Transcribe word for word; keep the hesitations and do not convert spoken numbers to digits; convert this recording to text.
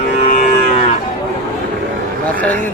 বাচ্চাটা কিন্তু।